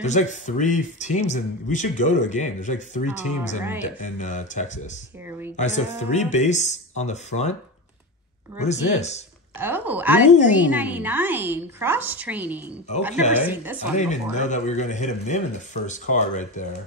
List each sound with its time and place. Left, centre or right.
0.0 s speech: left
8.5 s speech: left
9.6 s a woman's voice: centre
13.9 s speech: left